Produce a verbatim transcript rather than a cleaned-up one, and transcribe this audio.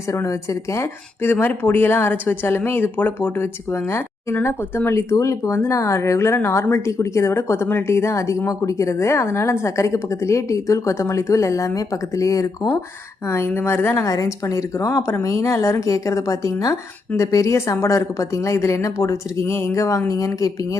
ஒன்று வச்சுருக்கேன். இது மாதிரி பொடியெல்லாம் அரைச்சி வச்சாலுமே இது போல் போட்டு வச்சுக்குவேங்க. என்னென்னா கொத்தமல்லி தூள். இப்போ வந்து நான் ரெகுலராக நார்மல் டீ குடிக்கிறத விட கொத்தமல்லி டீ தான் அதிகமாக குடிக்கிறது. அதனால் அந்த சர்க்கரைக்கு பக்கத்துலேயே டீ தூள், கொத்தமல்லி தூள் எல்லாமே பக்கத்துலேயே இருக்கும். இந்த மாதிரி தான் நாங்கள் அரேஞ்ச் பண்ணியிருக்கிறோம். அப்புறம் மெயினாக எல்லோரும் கேட்குறது பார்த்தீங்கன்னா, இந்த பெரிய சம்படம் இருக்குது பார்த்தீங்களா, இதில் என்ன போட்டு வச்சுருக்கீங்க, எங்கே வாங்குனீங்கன்னு கேட்பீங்க.